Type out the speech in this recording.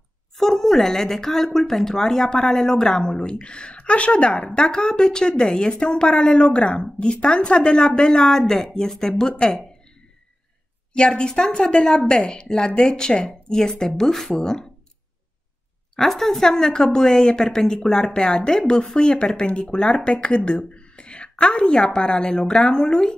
Formulele de calcul pentru aria paralelogramului. Așadar, dacă ABCD este un paralelogram, distanța de la B la AD este BE, iar distanța de la B la DC este BF. Asta înseamnă că BE e perpendicular pe AD, BF e perpendicular pe CD. Aria paralelogramului